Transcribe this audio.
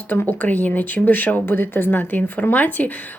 України. Чим більше ви будете знати інформації,